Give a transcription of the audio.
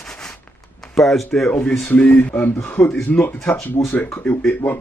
Badge there, obviously. The hood is not detachable, so it won't